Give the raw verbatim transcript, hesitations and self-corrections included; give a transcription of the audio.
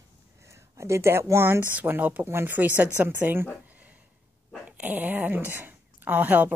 I did that once when Oprah Winfrey said something, and all hell broke.